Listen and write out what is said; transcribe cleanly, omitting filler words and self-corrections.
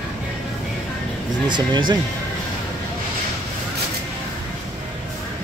Isn't this amazing?